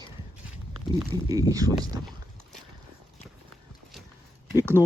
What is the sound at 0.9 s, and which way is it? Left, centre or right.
Speech, centre.